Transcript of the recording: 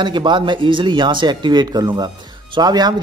के बाद मैं इजीली यहाँ से एक्टिवेट कर लूंगा। सो आप यहाँ पे।